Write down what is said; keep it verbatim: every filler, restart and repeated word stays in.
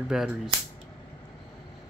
Batteries.